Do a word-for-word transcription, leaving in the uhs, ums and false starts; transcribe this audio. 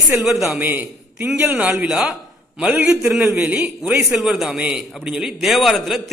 செல்வர் தாமே. திங்கள் நாள் விழா மல்கு திருநெல்வேலி உரை செல்வர் தாமே அப்படின்னு சொல்லி தேவாரத்துல.